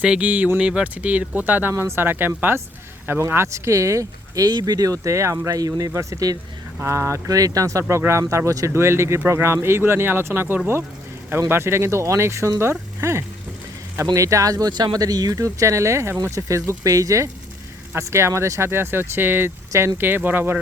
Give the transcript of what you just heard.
সেগি ইউনিভার্সিটির কোতা দামানসারা ক্যাম্পাস। এবং আজকে এই ভিডিওতে আমরা ইউনিভার্সিটির credit transfer programme, তারপর হচ্ছে dual degree programme, এইগুলো নিয়ে আলোচনা করব। এবং ভার্সিটিটা কিন্তু অনেক সুন্দর, হ্যাঁ। এবং এটা আসবে হচ্ছে আমাদের ইউটিউব চ্যানেলে এবং হচ্ছে ফেসবুক পেজে। আজকে আমাদের সাথে আছে হচ্ছে চ্যানকে বরাবর।